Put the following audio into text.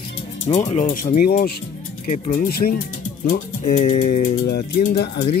¿No? Los amigos que producen, ¿no? La tienda agrícola.